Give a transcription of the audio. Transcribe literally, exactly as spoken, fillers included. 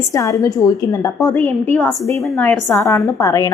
ആരെന്ന് ചോദിക്കുന്നുണ്ട്. അപ്പോൾ അത് എം ടി വാസുദേവൻ നായർ സാറാണെന്ന് പറയണം.